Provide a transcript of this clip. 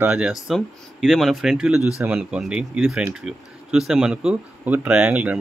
Draw చేస్తాం. ఇదే మనం ఫ్రంట్ వ్యూలో చూసామనుకోండి, ఇది ఫ్రంట్ వ్యూ చూస్తే మనకు ఒక ట్రయాంగిల్.